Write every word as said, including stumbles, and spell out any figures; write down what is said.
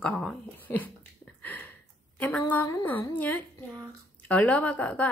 Cỏ. Em ăn ngon lắm mà không nhớ. Dạ. Ở lớp á, có, có.